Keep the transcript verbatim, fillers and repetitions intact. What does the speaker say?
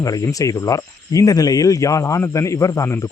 செய்துள்ளார். இந்த நிலையில் யாழ் ஆனந்தன் இவர்தான் என்று.